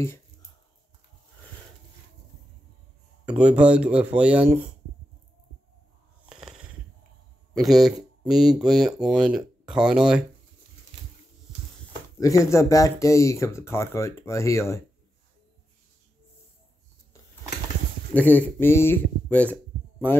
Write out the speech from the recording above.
A group hug with friends. This is me, Grant, Lauren, Connor. This is the back days of the cockroach right here. This is me with my